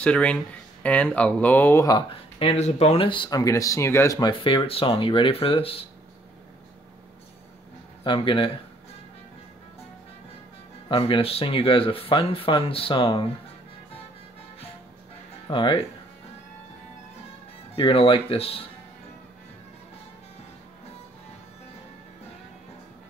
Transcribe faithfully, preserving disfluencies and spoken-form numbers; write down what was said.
Considering, and aloha. And as a bonus, I'm gonna sing you guys my favorite song. You ready for this? I'm gonna I'm gonna sing you guys a fun, fun song. All right. You're gonna like this.